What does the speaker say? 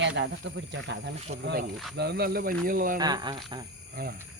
അതൊക്കെ പിടിച്ചോട്ടെ, അതാണ് കൂടുതൽ ഭംഗി. അത് നല്ല ഭംഗിയുള്ളതാണ്. ആ ആ ആ. ആ.